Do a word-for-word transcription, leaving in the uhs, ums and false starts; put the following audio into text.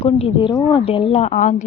ಅಂದ್ಕೊಂಡಿದ್ದೀರೋ ಅದೆಲ್ಲ ಆಗಲಿ.